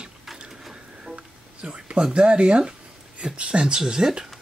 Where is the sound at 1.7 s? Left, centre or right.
Right.